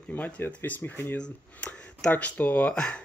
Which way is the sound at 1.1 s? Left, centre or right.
Centre.